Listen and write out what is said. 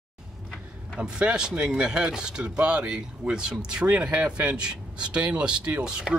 I'm fastening the heads to the body with some 3.5 inch stainless steel screws.